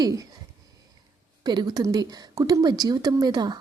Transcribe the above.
పెరుగుతుంది. కుటుంబ జీవితం మీద